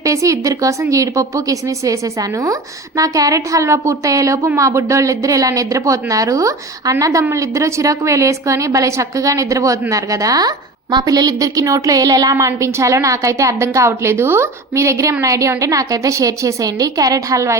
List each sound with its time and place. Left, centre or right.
0.0 s a woman's voice: right